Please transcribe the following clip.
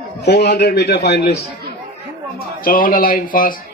400 meter finalist. Chalo, on the line fast.